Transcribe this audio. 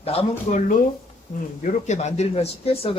남은 걸로 이렇게 만들면 식혜서가.